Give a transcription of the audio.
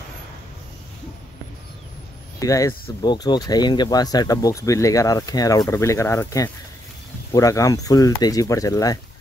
Guys box वॉक्स है इनके पास, setup box भी लेकर आ रखे हैं, राउटर भी लेकर आ रखे हैं, पूरा काम फुल तेजी पर चल रहा है।